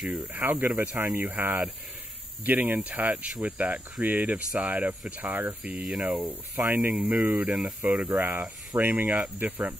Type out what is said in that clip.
How good of a time you had getting in touch with that creative side of photography, you know, finding mood in the photograph, framing up different